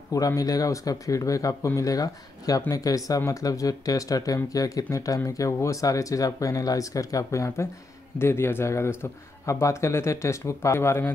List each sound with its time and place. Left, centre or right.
0.4 s speech: left